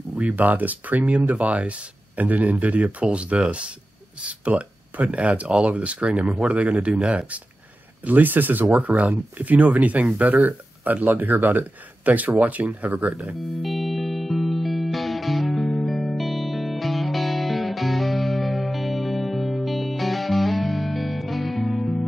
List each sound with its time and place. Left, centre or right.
0.1 s speech: right
13.6 s music: centre